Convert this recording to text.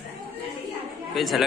कोई झलक।